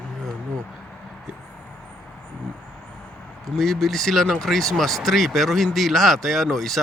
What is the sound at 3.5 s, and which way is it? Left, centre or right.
Speech, centre.